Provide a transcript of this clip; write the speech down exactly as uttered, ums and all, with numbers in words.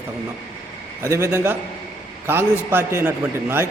ఉన్నాం. అదేవిధంగా కాంగ్రెస్ పార్టీ అయినటువంటి నాయకులు.